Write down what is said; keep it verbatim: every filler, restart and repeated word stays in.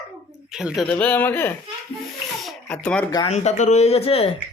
খেলতে দেবে আমাকে? আর তোমার গানটা তো রয়ে গেছে।